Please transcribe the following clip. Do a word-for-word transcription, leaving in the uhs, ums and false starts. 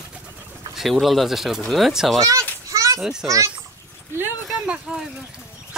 সে উড়াল দেওয়ার চেষ্টা করতেছে। আচ্ছা বাস, আচ্ছা বাস। লেবু কেমন খাওয়াইব?